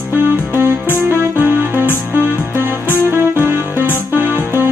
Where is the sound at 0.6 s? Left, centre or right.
Right.